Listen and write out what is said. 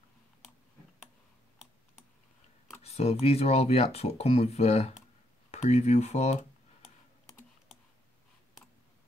So these are all the apps what come with the Preview 4.